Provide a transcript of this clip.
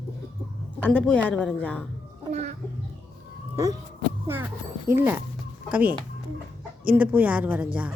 அந்த பூ யார் வரைஞ்சா? ஆ? இல்லை கவியே, இந்த பூ யார் வரைஞ்சா?